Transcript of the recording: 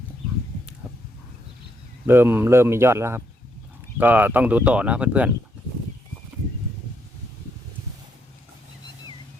เริ่มมียอดแล้วครับ ก็ต้องดูต่อนะเพื่อนๆ